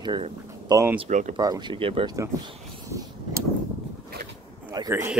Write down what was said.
Her bones broke apart when she gave birth to him. Like her